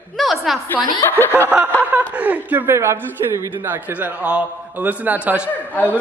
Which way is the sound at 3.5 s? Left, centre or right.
Right.